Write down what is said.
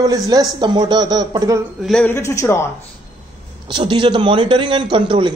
Is less, the motor, the particular relay will get switched on. So these are the monitoring and controlling.